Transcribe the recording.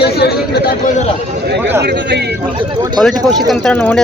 Quality पाहू शकता मित्रांनो. होंड्या.